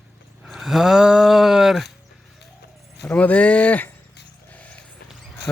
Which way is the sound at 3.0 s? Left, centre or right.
Centre.